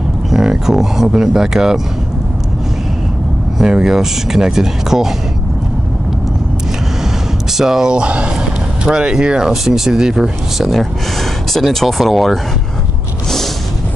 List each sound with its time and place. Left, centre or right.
0.3 s speech: centre
3.5 s speech: centre
7.5 s speech: centre
11.5 s speech: centre